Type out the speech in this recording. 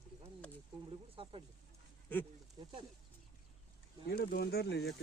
कोंबडी कुठे सापडली? इकडं दोन धरले एक.